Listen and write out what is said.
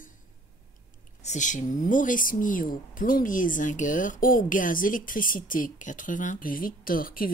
C'est chez Maurice Millot, plombier zingueur, eau, gaz, électricité, 80 rue Victor.